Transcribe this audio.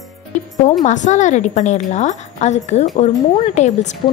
இப்போது மசாலா ரெடி பண்ணிடலாம். அதுக்கு ஒரு 3 டேபிள் ஸ்பூன்.